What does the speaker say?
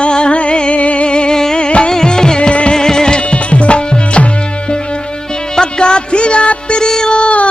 پڪا ٿي ويا پرين.